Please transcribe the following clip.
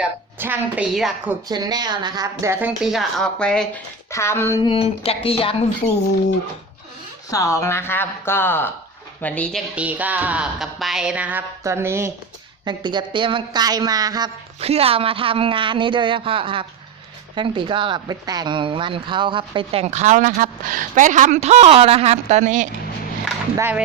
กับช่างตีจากขุก Channel นะครับ เดี๋ยวช่างตีก็ออกไปทำจักรยานคุณปู่ สองนะครับ ก็วันนี้ช่างตีก็กลับไปนะครับ ตอนนี้ช่างตีก็เตรียมมันไกลมาครับ เพื่อมาทำงานนี้โดยเฉพาะครับ ช่างตีก็ไปแต่งมันเขาครับ ไปแต่งเขานะครับ ไปทำท่อนะครับ ตอนนี้ ได้เว